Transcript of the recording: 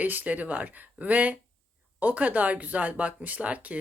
Eşleri var ve o kadar güzel bakmışlar ki.